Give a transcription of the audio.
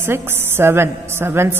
6 7 7.